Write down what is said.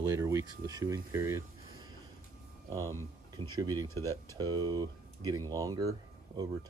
Later weeks of the shoeing period, contributing to that toe getting longer over